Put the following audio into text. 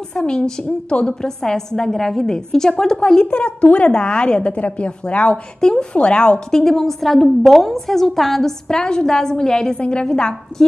Intensamente em todo o processo da gravidez. E de acordo com a literatura da área da terapia floral, tem um floral que tem demonstrado bons resultados para ajudar as mulheres a engravidar, que